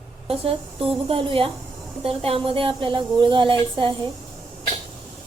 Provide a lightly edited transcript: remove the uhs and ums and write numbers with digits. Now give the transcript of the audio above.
असं तूप घालूया. तर त्यामध्ये आपल्याला गूळ घालायचा आहे.